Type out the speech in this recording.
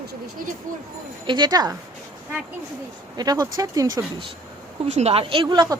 320। এই যে ফুল ফুল। এই যে এটা? হ্যাঁ, 320। এটা হচ্ছে 320, খুবই সুন্দর। আর এগুলা কত?